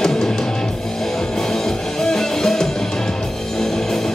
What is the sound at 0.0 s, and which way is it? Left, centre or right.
Music, centre.